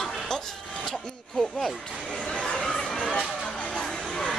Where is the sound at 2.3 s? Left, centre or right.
Left.